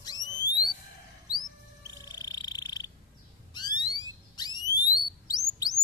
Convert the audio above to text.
(no speech)